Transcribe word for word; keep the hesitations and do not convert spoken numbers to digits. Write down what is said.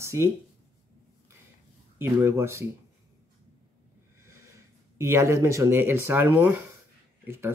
Así y luego así. Y ya les mencioné el Salmo, el